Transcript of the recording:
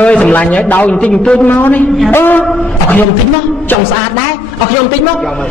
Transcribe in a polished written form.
យសម្លាញ់ហើយ ដោយបន្តិចបន្តួចមកនេះ អឺឲ្យខ្ញុំបន្តិចមក ចង់ស្អាតដែរ ឲ្យខ្ញុំបន្តិចមក។